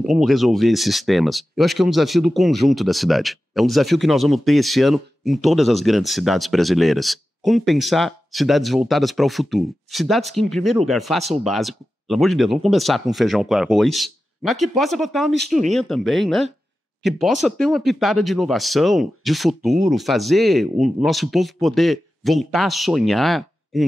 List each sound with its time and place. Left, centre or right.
0.0 s speech: centre